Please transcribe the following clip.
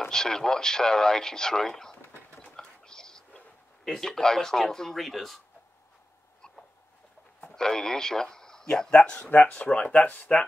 It says Watchtower 83. Is it the April. Question from readers? It is, yeah. Yeah, that's right. That.